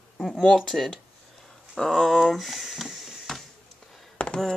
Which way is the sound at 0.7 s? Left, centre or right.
Centre.